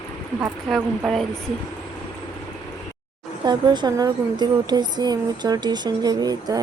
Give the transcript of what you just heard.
ভাত খাওয়া ঘুম পাড়ায় দিছি। তারপর সোনার ঘুম থেকে উঠেছি, আমি চল টিউশন যাবি। তো।